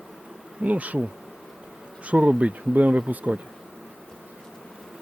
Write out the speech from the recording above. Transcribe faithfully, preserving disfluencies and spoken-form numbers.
Ну що, що робить? Будемо випускати.